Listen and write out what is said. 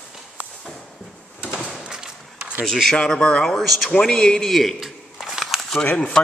There's a shot of our hours, 2088. Go ahead and fire.